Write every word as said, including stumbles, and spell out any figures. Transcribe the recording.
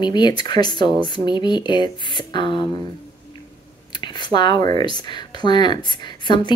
Maybe it's crystals, maybe it's um, flowers, plants, something.